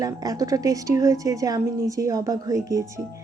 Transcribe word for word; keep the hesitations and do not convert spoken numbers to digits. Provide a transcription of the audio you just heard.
এতটা টেস্টি হয়েছে যে আমি নিজেই অবাক হয়ে গিয়েছি।